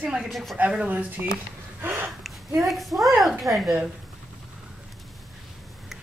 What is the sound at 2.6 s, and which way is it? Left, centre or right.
A woman's voice, centre.